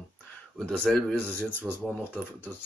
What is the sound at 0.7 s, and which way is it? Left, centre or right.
Speech, centre.